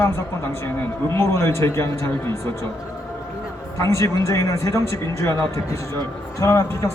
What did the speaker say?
사건 당시에는 음모론을 제기하는 자들도 있었죠. 당시 문재인은 새정치민주연합 대표 시절 천안함 피격.